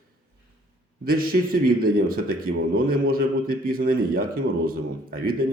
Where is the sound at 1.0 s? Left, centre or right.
Right.